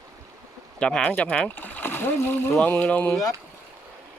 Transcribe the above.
จับหางจับหาง เฮ้ยมือ ระวังมือระวังมือ ครับ